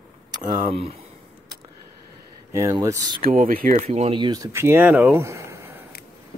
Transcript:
And let's go over here if you want to use the piano.